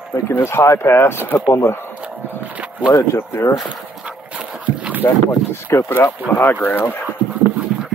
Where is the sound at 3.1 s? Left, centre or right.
Left.